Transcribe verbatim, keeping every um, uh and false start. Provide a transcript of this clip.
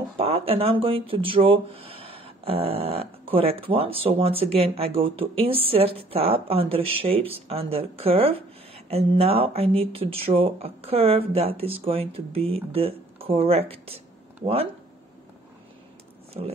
Path, and I'm going to draw a correct one. So once again, I go to Insert tab, under Shapes, under Curve, and now I need to draw a curve that is going to be the correct one. So